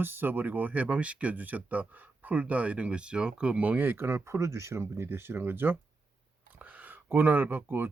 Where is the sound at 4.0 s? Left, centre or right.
Right.